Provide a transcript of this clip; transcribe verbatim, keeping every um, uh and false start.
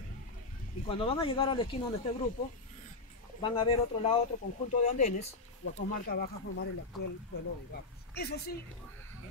Y cuando van a llegar a la esquina donde está el grupo, van a ver otro lado, otro conjunto de andenes. Huacosmarca va a formar el actual pueblo de Huacos. Eso sí.